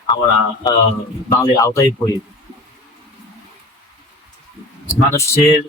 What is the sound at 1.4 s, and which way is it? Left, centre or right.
Speech, centre.